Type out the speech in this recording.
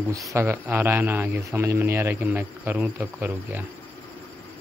गुस्सा आ रहा है ना कि समझ में नहीं आ रहा है कि मैं करूँ तो करूँ क्या।